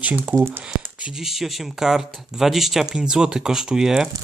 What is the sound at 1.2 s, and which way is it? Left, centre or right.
Speech, centre.